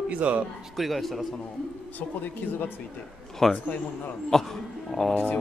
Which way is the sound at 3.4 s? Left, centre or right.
Centre.